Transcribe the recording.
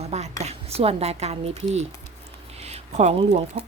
บาทจ้ะส่วนรายการนี้พี่ ของหลวงพ่อ